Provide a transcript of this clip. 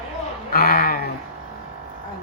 Ah.